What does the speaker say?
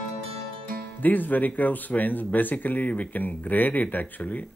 These varicose veins, basically we can grade it actually.